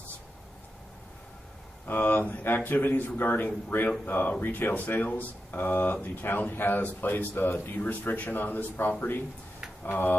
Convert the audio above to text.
Activities regarding retail sales. The town has placed a deed restriction on this property.